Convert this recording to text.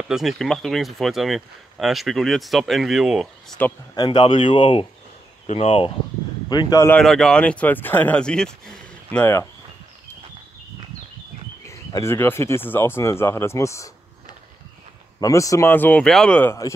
Das nicht gemacht übrigens, bevor jetzt irgendwie einer spekuliert. Stop NWO. Stop NWO. Genau. Bringt da leider gar nichts, weil es keiner sieht. Naja. Ja, diese Graffitis ist auch so eine Sache. Das muss. Man müsste mal so Werbe. Ich